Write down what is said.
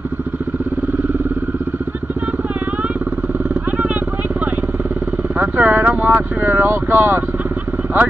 Just an FYI, I don't have brake lights. That's all right, I'm watching it at all costs. I